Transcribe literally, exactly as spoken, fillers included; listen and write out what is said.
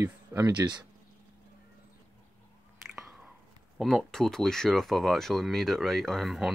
Images. I'm not totally sure if I've actually made it right um, or